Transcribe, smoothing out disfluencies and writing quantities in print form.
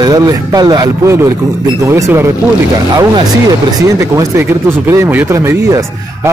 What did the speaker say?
De darle espalda al pueblo del Congreso de la República. Aún así, el presidente, con este decreto supremo y otras medidas, ha